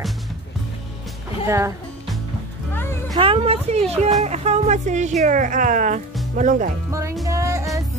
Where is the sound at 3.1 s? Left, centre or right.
Right.